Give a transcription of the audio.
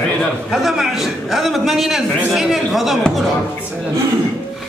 هذا 80000 90000 هذا كلهم.